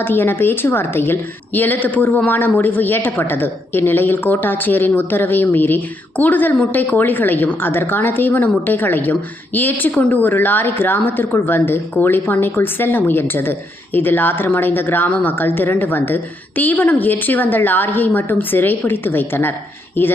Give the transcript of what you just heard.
என பேச்சுவார்த்தையில் எழுத்துப்பூர்வமான முடிவு எட்டப்பட்டது. இந்நிலையில் கோட்டாட்சியரின் உத்தரவையும் மீறி கூடுதல் முட்டை கோழிகளையும் அதற்கான தீவன முட்டைகளையும் ஏற்றிக்கொண்டு ஒரு லாரி கிராமத்திற்குள் வந்து கோழி பண்ணைக்குள் செல்ல முயன்றது. இதில் ஆத்திரமடைந்த கிராம மக்கள் திரண்டு வந்து தீவனம் ஏற்றி வந்த லாரியை மட்டும் சிறைப்பிடித்து வைத்தனர்.